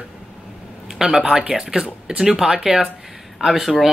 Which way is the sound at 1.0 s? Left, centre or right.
Centre.